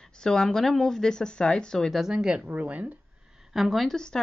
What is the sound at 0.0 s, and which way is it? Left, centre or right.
Speech, centre.